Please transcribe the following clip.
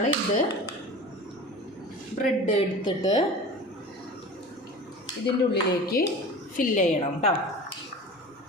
ഇത് ബ്രെഡ് എടുത്തിട്ട് ഇതിന്റെ ഉള്ളിലേക്ക് ഫില്ല് ചെയ്യണം കേട്ടോ.